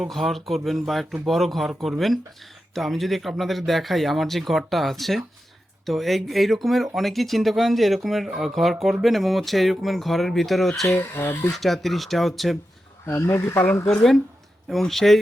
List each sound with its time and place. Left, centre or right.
0.0 s speech: centre
10.8 s speech: left
11.5 s speech: centre
13.1 s speech: left
14.7 s speech: centre